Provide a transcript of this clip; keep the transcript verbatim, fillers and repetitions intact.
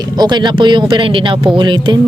Okay na po yung opera, hindi na po ulitin.